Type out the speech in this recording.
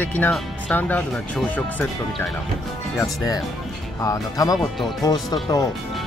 的なスタンダードな朝食セットみたいなやつで、卵とトーストと。